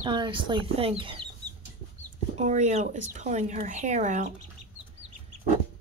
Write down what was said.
I honestly think Oreo is pulling her hair out.